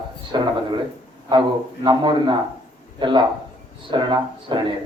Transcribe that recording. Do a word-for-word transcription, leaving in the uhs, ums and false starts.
ಶರಣ ಬಂಧುಗಳೇ ಹಾಗೂ ನಮ್ಮೂರಿನ ಎಲ್ಲ ಶರಣ ಶರಣೆಯರೇ.